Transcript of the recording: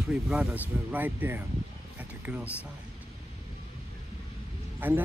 Three brothers were right there at the girl's side. And